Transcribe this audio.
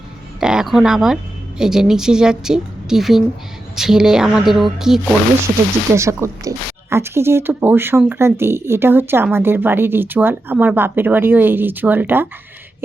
তা এখন আবার এই যে নিচে যাচ্ছি, টিফিন ছেলে আমাদের ও কী করবে সেটা জিজ্ঞাসা করতে। আজকে যেহেতু পৌষ সংক্রান্তি, এটা হচ্ছে আমাদের বাড়ির রিচুয়াল, আমার বাপের বাড়িও এই রিচুয়ালটা।